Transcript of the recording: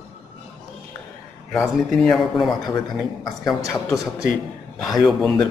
রাজনীতি নিয়ে আমার কোনো মাথা ব্যথা নেই। আজকে আমার ছাত্রছাত্রী ভাই ও বোনদের।